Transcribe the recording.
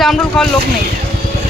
জামরুল খাওয়ার লোক নেই।